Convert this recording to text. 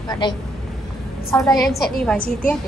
và đẹp. Sau đây em sẽ đi vào chi tiết.